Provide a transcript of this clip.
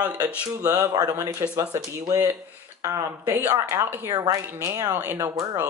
A true love or the one that you're supposed to be with, they are out here right now in the world.